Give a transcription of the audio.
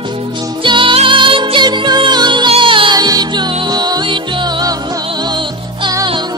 Janji nulai do ido.